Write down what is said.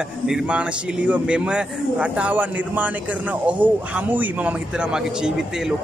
නිර්මාණශීලීව මෙම රටාවන් නිර්මාණය කරන ඔහු හමුවීම මම හිතනවා මගේ ජීවිතයේ ලොකු.